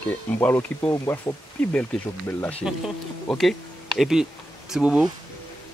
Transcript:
Ok, m pral okipe w, m pral fè w pi bèl ke jan w bèl la cheri. Ok? Epi, ti boubou.